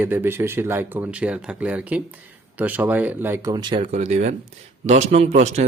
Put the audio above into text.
দেয় বেশি বেশি like comment share থাকলে আর কি। তো সবাই like comment share করে দিবেন। 10 নং প্রশ্নের।